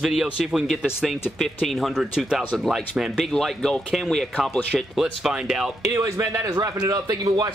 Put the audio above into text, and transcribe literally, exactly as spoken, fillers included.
Video, see if we can get this thing to fifteen hundred, two thousand likes, man. Big like goal. Can we accomplish it? Let's find out. Anyways, man, that is wrapping it up. Thank you for watching.